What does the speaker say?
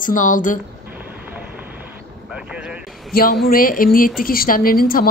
Aldı. Yağmur E. Emniyetteki işlemlerinin tamamı.